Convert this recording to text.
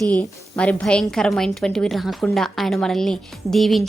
మరి భయంకరమైనటువంటివి రాకుండా ఆయన మనల్ని దీవించు.